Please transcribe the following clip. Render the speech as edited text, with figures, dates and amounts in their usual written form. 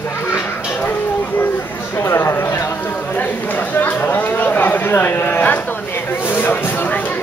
あとね。